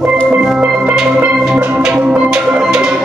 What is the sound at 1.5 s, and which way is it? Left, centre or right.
Music, right.